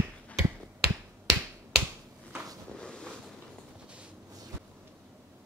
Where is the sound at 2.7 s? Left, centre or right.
Centre.